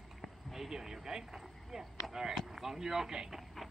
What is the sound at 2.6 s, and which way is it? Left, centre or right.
Speech, centre.